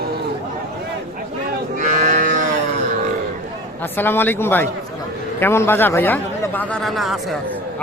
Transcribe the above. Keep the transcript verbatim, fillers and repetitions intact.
আসসালামু আলাইকুম ভাই, কেমন বাজার ভাইয়া? বাজার আনা আছে।